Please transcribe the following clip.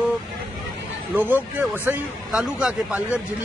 लोगों के वसई तालुका के पालघर जिले।